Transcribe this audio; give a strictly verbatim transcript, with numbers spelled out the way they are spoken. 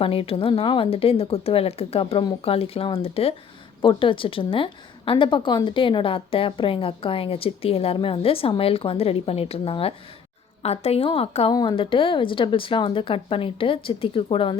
பண்ணிகிட்டு இருந்தோம். நான் வந்துட்டு இந்த குத்து விளக்குக்கு அப்புறம் முக்காலிக்கெலாம் வந்துட்டு பொட்டு வச்சுட்டு இருந்தேன். அந்த பக்கம் வந்துட்டு என்னோடய அத்தை, அப்புறம் எங்கள் அக்கா, எங்கள் சித்தி எல்லாருமே வந்து சமையலுக்கு வந்து ரெடி பண்ணிகிட்டு இருந்தாங்க. அத்தையும் அக்காவும் வந்துட்டு வெஜிடபிள்ஸ்லாம் வந்து கட் பண்ணிவிட்டு சித்திக்கு கூட வந்து.